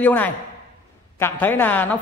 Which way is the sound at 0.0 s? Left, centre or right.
Centre.